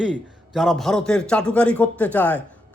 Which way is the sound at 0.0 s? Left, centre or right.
Centre.